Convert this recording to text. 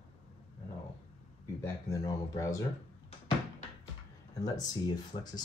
And I'll be back in the normal browser. And let's see if Flexaust